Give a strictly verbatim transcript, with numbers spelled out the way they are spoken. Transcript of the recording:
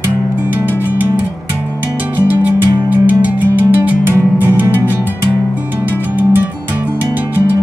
(no speech)